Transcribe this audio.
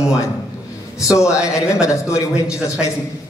Someone. So I remember the story when Jesus Christ.